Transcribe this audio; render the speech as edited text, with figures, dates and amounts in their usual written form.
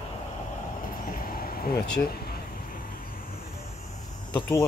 Иначе татула.